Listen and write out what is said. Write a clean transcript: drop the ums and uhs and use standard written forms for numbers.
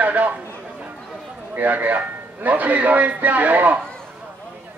Kaya, kaya. Nü chi zui kya le.